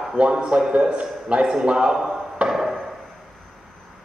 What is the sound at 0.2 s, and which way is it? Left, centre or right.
A man's voice, right.